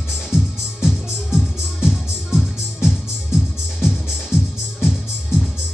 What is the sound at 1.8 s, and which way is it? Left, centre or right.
Music, centre.